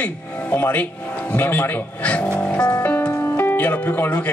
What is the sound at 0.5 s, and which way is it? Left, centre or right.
Speech, left.